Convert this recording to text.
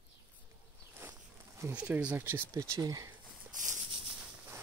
Nu știu exact ce specie e.